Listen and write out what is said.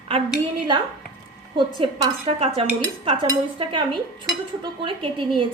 আর দিয়ে নিলাম হচ্ছে 5টা কাঁচামরিচ। কাঁচামরিচটাকে আমি ছোট ছোট করে কেটে নিয়েছি।